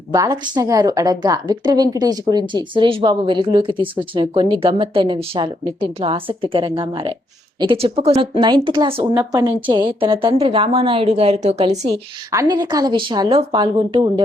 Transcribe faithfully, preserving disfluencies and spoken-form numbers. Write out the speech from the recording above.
బాలకృష్ణ గారు అడగ్గా విక్టరీ వెంకటేష్ గురించి సురేష్ బాబు వెలుగులోకి తీసుకొచ్చిన కొన్ని గమ్మత్తైన విషయాలు నెట్టింట్లో ఆసక్తికరంగా మారాయి. ఇక చెప్పుకో నైన్త్ క్లాస్ ఉన్నప్పటి నుంచే తన తండ్రి రామానాయుడు గారితో కలిసి అన్ని రకాల విషయాల్లో పాల్గొంటూ ఉండే.